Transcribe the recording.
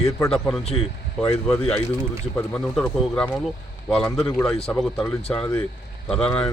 ఏర్పడినప్పటి నుంచి ఒక 5 నుంచి 10 మంది ఉంటారు ఒక్కొక్క గ్రామంలో. వాళ్ళందరినీ కూడా ఈ సభకు తరలించాలనేది ప్రధాన.